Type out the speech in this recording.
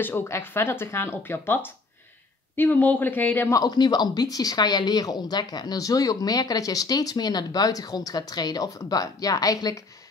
Dus ook echt verder te gaan op jouw pad. Nieuwe mogelijkheden, maar ook nieuwe ambities ga jij leren ontdekken. En dan zul je ook merken dat jij steeds meer naar de buitengrond gaat treden. Of ja, eigenlijk.